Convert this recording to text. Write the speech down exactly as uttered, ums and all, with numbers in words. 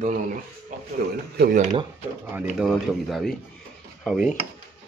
သုံးလုံးနော်ဖြုတ်ပြီနော်ဖြုတ်ပြီးသွားပြီနော်အာဒီသုံးလုံးဖြုတ်ပြီးသွားပြီဟုတ်ပြီ။